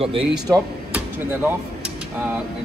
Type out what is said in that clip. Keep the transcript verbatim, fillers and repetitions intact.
Got the e-stop, turn that off. Uh,